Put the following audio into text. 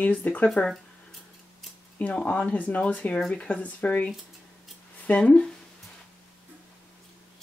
Use the clipper, you know, on his nose here because it's very thin.